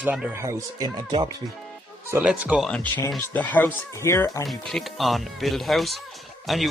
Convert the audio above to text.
Lander house in AdoptMe. So let's go and change the house here, and you click on build house and you